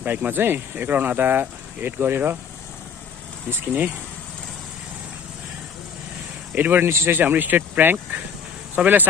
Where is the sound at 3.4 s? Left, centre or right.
Right.